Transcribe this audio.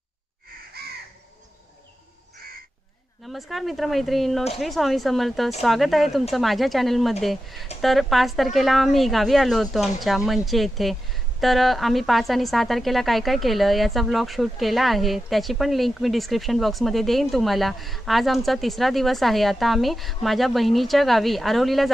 नमस्कार मित्रमैत्रिणींनो, श्री स्वामी समर्थ. स्वागत आहे तुमचं माझ्या चॅनलमध्ये. तर 5 तारखेला आम्ही गावी आलो होतो आमच्या मंचे येथे. तर आम्ही 5 आणि 6 तारखेला काय काय केलं याचा ब्लॉग शूट केला आहे, त्याची पण लिंक मी डिस्क्रिप्शन बॉक्समध्ये देईन तुम्हाला. आज आमचा तिसरा दिवस आहे. आता आम्ही माझ्या बहिणीच्या गावी आरवलीला.